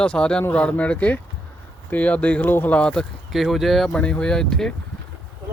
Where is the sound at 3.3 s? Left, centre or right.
Centre.